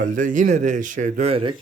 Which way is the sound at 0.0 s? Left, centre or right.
Right.